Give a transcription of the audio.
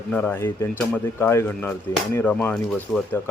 घडणार आहे, त्यांच्यामध्ये काय घडणार ते आणि रमा आणि वसुआत्या.